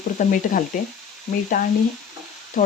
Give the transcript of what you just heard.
पुरतं मीठ घालते. मीठ आणि.